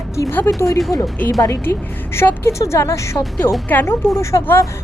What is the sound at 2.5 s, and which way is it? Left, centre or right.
A woman's voice, left.